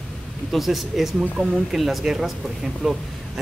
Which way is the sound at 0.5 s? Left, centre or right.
Centre.